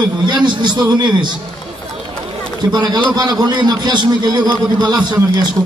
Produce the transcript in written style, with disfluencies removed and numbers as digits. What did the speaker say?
Γιάννης Χριστοδουλίδης. Και παρακαλώ πάρα πολύ να πιάσουμε και λίγο από την παλάφτσα μεριά.